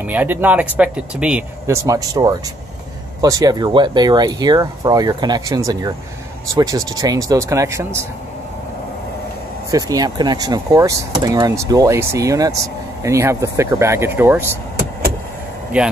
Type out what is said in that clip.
Me. I did not expect it to be this much storage. Plus you have your wet bay right here for all your connections and your switches to change those connections. 50 amp connection, of course. Thing runs dual AC units, and you have the thicker baggage doors. Again,